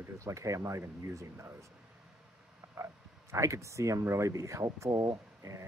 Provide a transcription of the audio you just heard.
Just like, hey, I'm not even using those. I could see them really be helpful.